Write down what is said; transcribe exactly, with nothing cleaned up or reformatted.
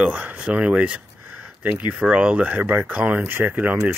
So anyways, thank you for all the everybody calling and checking on me.